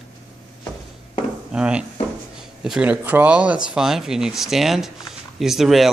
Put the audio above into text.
All right. If you're going to crawl, that's fine. If you're going to stand, use the rail.